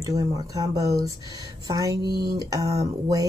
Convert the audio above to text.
Doing more combos, finding ways.